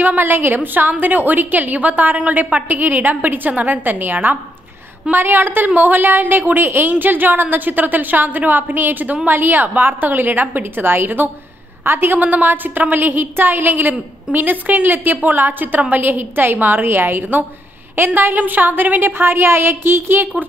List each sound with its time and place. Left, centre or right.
0.0 s a woman's voice: right